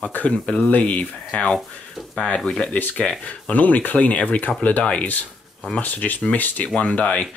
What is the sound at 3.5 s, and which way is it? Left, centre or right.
Speech, left.